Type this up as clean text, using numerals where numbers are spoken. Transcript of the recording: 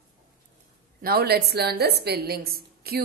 Now let's learn the spellings.